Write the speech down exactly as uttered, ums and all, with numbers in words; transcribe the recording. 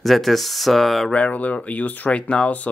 that is uh, rarely used right now. So.